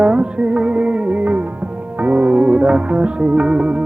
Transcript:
আসে মোর আকাশে।